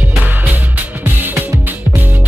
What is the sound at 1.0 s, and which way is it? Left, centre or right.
Music, right.